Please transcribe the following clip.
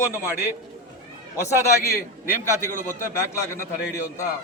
ಒಂದು ಮಾಡಿ ಹೊಸದಾಗಿ ನೇಮಕಾತಿಗಳು ಮತ್ತು ಬ್ಯಾಕ್ಲಾಗ್ ಅನ್ನು ತಡೆ ಹಿಡಿಯುವಂತ.